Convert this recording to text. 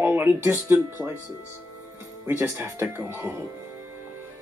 And distant places. We just have to go home.